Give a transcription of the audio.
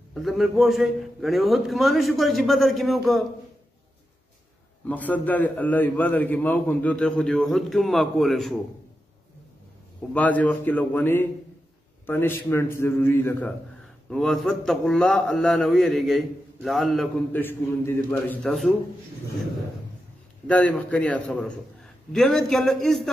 مطلب مې پوه شوئ؟ ګڼې احد کې ما نشو کولی چې بدر کې مې وکړ. مقصد دا دی الله بدر کې ما وکړ، دوی ته خو د احد کې ما کولی شو. خو بعضې وخت کې لغونې پنشمنټ ضروري لکه نو فاتقوا الله، الله نه ویریږئ، لعلکم تشکرون، دې لپاره چې تاسو دا د مخکنی آیت خبره شو. دویم آیت کې الله.